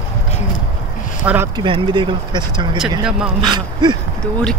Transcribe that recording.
और आपकी बहन भी देख लो कैसे चमक रही है। चंदा मामा दूर।